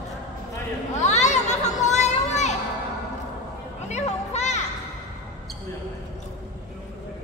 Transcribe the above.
เฮ้ยอย่ามาขโมยด้วย อันนี้ของข้า